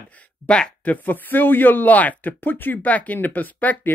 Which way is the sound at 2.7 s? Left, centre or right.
Left.